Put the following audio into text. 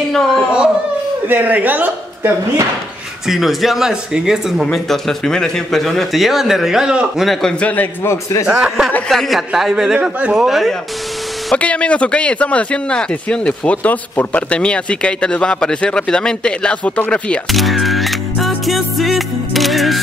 No. De regalo también. Si nos llamas en estos momentos, las primeras 100 personas te llevan de regalo una consola Xbox 360. Tacatay, me dejas pobre. Ok amigos, ok, estamos haciendo una sesión de fotos por parte mía, así que ahí te les van a aparecer rápidamente las fotografías.